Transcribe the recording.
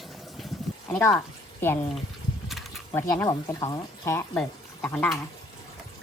อันนี้ก็เปลี่ยน หัวเทียนครับผมเป็นของแท้เบิกจาก Honda นะ